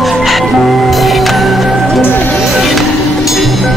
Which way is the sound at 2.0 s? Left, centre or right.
Left.